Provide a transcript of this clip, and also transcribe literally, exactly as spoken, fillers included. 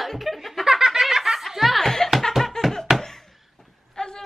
It's stuck.